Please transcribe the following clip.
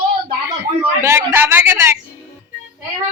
দেখ দাদাকে দেখ।